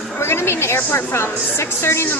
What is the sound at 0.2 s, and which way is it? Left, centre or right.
Chatter, left.